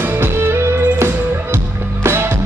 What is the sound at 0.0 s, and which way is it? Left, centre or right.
Music, right.